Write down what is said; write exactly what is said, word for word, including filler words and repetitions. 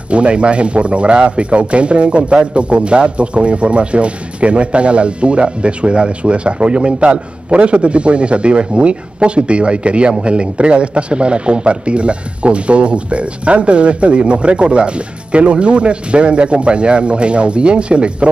Una imagen pornográfica o que entren en contacto con datos, con información que no están a la altura de su edad, de su desarrollo mental. Por eso este tipo de iniciativa es muy positiva y queríamos en la entrega de esta semana compartirla con todos ustedes. Antes de despedirnos, recordarles que los lunes deben de acompañarnos en Audiencia Electrónica.